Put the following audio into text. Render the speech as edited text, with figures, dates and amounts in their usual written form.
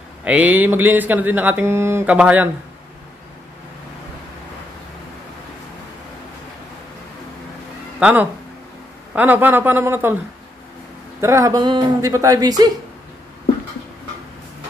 Ay maglinis ka na din ng ating kabahayan. Paano? Paano mga tol? Tara, habang hindi pa tayo busy.